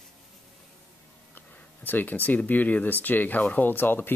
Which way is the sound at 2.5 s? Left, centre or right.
Left.